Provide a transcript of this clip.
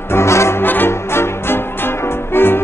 (no speech)